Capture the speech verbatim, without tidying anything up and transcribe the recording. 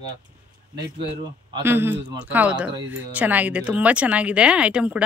Night wear ಆ ಥರ use ಮಾಡ್ತಾರೆ. ಆ ಥರ ಇದು. ಚೆನ್ನಾಗಿದೆ, ತುಂಬಾ ಚೆನ್ನಾಗಿದೆ ಐಟಮ್ ಕೂಡ.